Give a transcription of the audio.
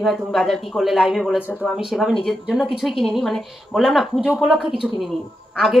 ভাই তুমি বাজার কি করলে লাইভে বলেছো, তো আমি সেভাবে নিজের জন্য কিছুই কিনিনি, মানে বললাম না পুজো উপলক্ষে কিছু কিনিনি, আগে।